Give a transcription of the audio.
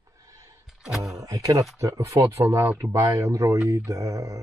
I cannot afford for now to buy Android.